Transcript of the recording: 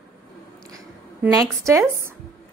Next is